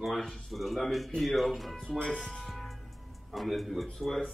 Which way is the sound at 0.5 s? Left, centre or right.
Centre.